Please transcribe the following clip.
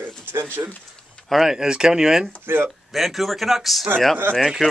Attention. All right, is Kevin, you in? Yep. Vancouver Canucks. Yep, Vancouver.